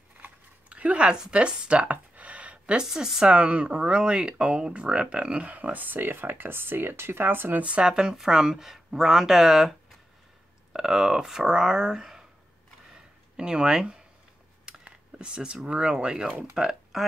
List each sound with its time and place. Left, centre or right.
0.2 s speech: right
7.6 s speech: centre
13.4 s speech: centre
16.5 s speech: centre